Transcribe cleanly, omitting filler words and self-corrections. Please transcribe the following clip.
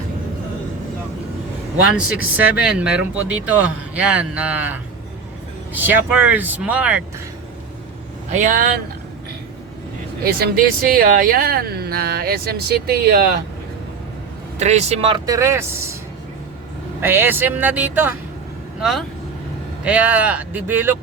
167, mayroon po dito. Yan, Shoppers Mart. Ayan. SMDC, ayan, SM City, Trece Martires. May SM na dito, no? Kaya develop.